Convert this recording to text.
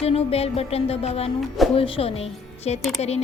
બાજુનું bell button દબાવવાનું ભૂલશો નહીં, જેથી કરીને.